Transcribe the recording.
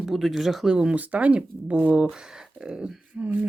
Будуть в жахливому стані, бо ну,